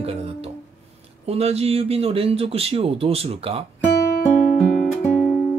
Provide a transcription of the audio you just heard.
からだと。同じ指の連続使用をどうするか。